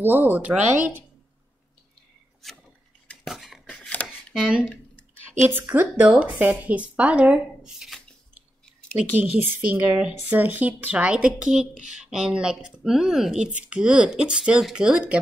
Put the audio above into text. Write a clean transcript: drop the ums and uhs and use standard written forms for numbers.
Float, right? And it's good though, said his father, licking his finger. So he tried the cake and like, it's good. It's still good.